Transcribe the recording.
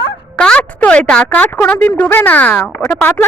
কাঠ তো এটা, কাঠ কোনোদিন ডুবে না, ওটা পাতলা।